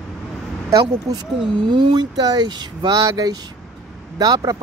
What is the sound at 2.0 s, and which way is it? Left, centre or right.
Speech, right.